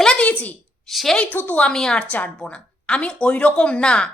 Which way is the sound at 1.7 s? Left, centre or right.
Centre.